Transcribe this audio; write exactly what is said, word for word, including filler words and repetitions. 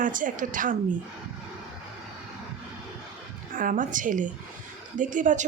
আছে একটা ঠাম্মি আর আমার ছেলে। দেখতেই পাচ্ছ।